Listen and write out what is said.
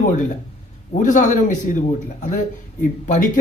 പോയിട്ടില്ല, ഒരു സാധനവും മിസ് ചെയ്ത് പോയിട്ടില്ല. അത് ഈ പഠിക്കുന്ന.